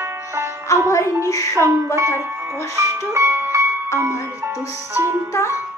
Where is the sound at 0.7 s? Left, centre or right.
Left.